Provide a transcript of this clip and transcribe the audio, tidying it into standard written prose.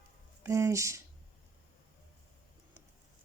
5.